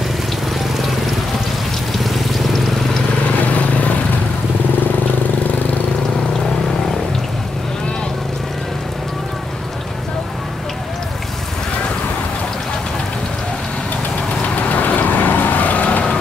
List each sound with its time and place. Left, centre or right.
2.0 s a sound: centre
3.5 s vehicle: left
14.5 s vehicle: left